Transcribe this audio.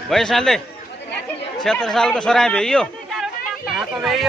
भइसक्यो 76 सालको सराई भइयो।